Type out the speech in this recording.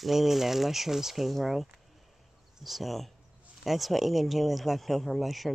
Maybe the mushrooms can grow. So that's what you can do with leftover mushrooms.